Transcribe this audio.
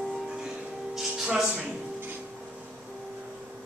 Just trust me.